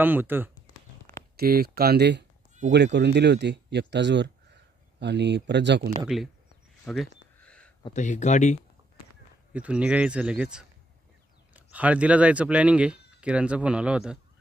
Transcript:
काम होतं ते कांदे उघडे करून दिले होते एक तासभर आणि परत झाकून टाकले. ओके, आता ही गाडी इथून निघायचं लगेच. हळदीला जायचं प्लॅनिंग आहे. किरणचा फोन आला होता.